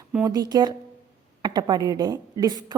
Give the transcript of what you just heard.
Modi care അട്ടപ്പാടിയുടെ.